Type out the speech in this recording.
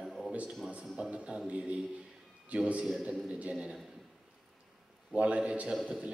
August മാസം 12-ാം തീയതി ജോസിയേട്ടന്റെ ജനനം. വളരെ ചെറുപ്പത്തിൽ.